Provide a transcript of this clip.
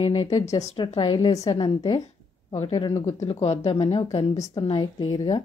నేనైతే just trial వేసాను అంతే, 1-2 గుత్తులు కోద్దామని. అవి కనిపిస్తున్నాయి క్లియర్గా.